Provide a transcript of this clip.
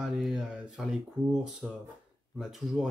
Aller faire les courses. On a toujours